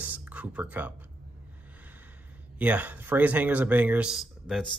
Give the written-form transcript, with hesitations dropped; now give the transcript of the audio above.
Cooper Kupp. Yeah, phrase hangers are bangers. That's